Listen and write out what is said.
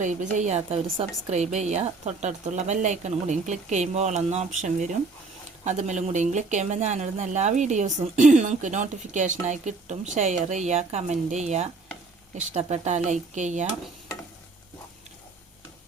Subscribe ചെയ്യാത്തവർ subscribe ചെയ്യുക. തൊട്ടടുത്തുള്ള ബെല്ലൈക്കണും കൂടിയും ക്ലിക്ക് ചെയ്യുമ്പോൾ ഓളെന്ന ഓപ്ഷൻ വരും. അതുമ്മലും കൂടിയും ക്ലിക്ക് ചെയ്യുമ്പോൾ ഞാനിടുന്ന എല്ലാ വീഡിയോസും നിങ്ങൾക്ക് നോട്ടിഫിക്കേഷനായി കിട്ടും. ഷെയർ ചെയ്യുക, കമൻറ്റ് ചെയ്യുക, ഇഷ്ടപ്പെട്ടാൽ ലൈക്ക് ചെയ്യുക.